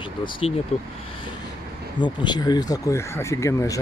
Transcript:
20 нету. Но после такой офигенной